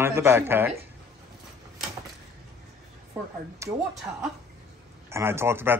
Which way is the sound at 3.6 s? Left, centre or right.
Centre.